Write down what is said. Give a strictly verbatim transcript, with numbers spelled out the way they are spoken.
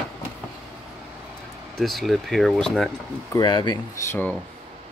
This lip here was not grabbing, so.